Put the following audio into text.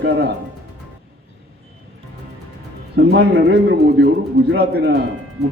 ಸರ್ಕಾರ ಸನ್ಮಾನ್ಯ ನರೇಂದ್ರ ಮೋದಿಯವರು ಗುಜರಾತಿನ.